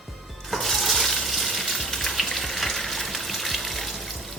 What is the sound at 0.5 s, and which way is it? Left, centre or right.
Water, centre.